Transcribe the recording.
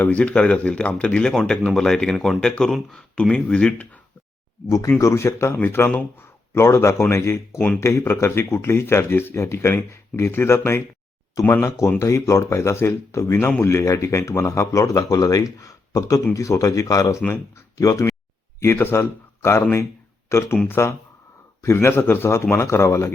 Visit करायचं असेल तर आमच्या दिलेल्या कॉन्टॅक्ट नंबरला या ठिकाणी कॉन्टॅक्ट करून तुम्ही व्हिजिट बुकिंग करू शकता. मित्रांनो, प्लॉट दाखवण्याचे कोणत्याही प्रकारचे कुठलेही चार्जेस या ठिकाणी घेतले जात नाहीत. तुम्हाला कोणताही प्लॉट पाहिजे असेल तर विनामूल्य या ठिकाणी तुम्हाला हा प्लॉट दाखवला जाईल. फक्त तुमची स्वतःची कार असणं किंवा तुम्ही येत असाल कारने तर तुमचा फिरण्याचा खर्च हा तुम्हाला करावा लागेल.